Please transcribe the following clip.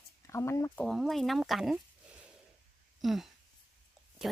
เอามันมากองไว้นำกัน